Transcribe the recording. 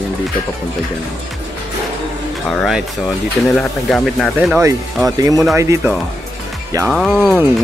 Dito papunta dyan. Alright, so dito na lahat ng gamit natin. Oy, oh, tingin muna kayo dito. Yan.